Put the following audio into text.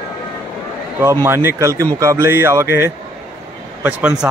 तो अब मानिए कल के मुकाबले ही आवक है 55-60।